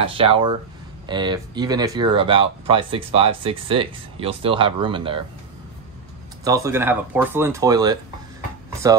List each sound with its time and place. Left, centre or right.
0.0 s speech: centre
6.4 s speech: centre